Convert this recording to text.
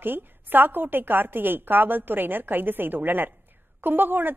சாக்கோட்டை கார்த்தியை காவல்துறையினர் கைது செய்துள்ளனர். கும்பகோண.